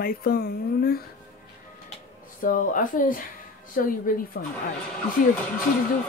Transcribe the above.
My phone. So I'm gonna show you really funny. Alright, you see this dude?